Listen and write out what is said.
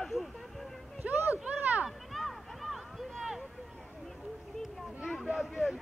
Shoot, porra! Jepe atje.